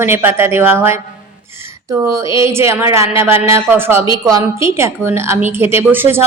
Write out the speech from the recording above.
ধনে পাতা দেওয়া হয়। তো এই যে আমার রান্না বান্না সবই কমপ্লিট, এখন আমি খেতে বসে যাব।